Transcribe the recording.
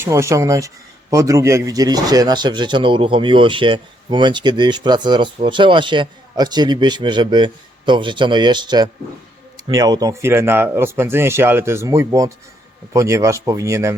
Osiągnąć. Po drugie, jak widzieliście, nasze wrzeciono uruchomiło się w momencie, kiedy już praca rozpoczęła się, a chcielibyśmy, żeby to wrzeciono jeszcze miało tą chwilę na rozpędzenie się, ale to jest mój błąd, ponieważ powinienem